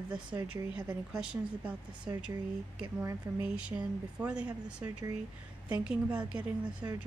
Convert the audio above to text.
The surgery, have any questions about the surgery, get more information before they have the surgery, thinking about getting the surgery.